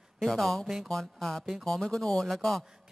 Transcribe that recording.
เพลงที่สองเพลงของมือคุณโอแล้วก็